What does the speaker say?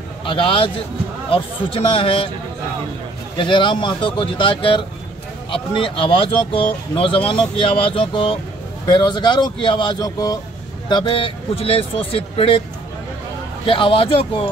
आगाज और सूचना है कि जयराम महतो को जिताकर अपनी आवाज़ों को, नौजवानों की आवाज़ों को, बेरोज़गारों की आवाज़ों को, दबे कुचले शोषित पीड़ित के आवाज़ों को।